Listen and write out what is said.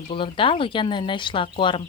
Було вдало, я не знайшла корм.